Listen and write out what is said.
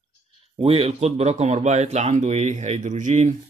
والقطب رقم 4 يطلع عنده إيه؟ هيدروجين.